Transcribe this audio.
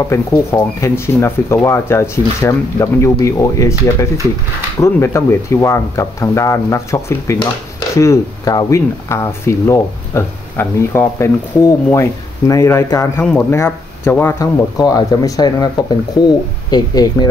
เป็นคู่ของเทนชินนาฟิกาวะจะชิงแชมป์ WBO เอเชียแปซิฟิกรุ่นแบนตัมเวทที่ว่างกับทางด้านนักชกฟิลิปปินส์เนาะชื่อกาวินอาฟิโล อันนี้ก็เป็นคู่มวยในรายการทั้งหมดนะครับ จะว่าทั้งหมดก็อาจจะไม่ใช่นะก็เป็นคู่เอกใน